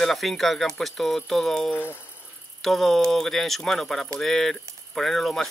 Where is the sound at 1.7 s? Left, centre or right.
Left.